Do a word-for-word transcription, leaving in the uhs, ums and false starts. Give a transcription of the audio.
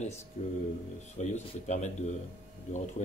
Est-ce que Soyaux, ça peut te permettre de, de retrouver